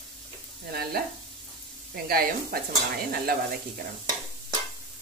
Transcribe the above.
இது நல்லா வெங்காயம் பச்சை மிளகாயும் நல்லா வதக்கிக்கிறணும்.